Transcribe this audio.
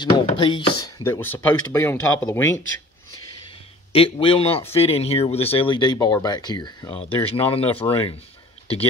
Piece that was supposed to be on top of the winch, it will not fit in here with this LED bar back here. There's not enough room to get.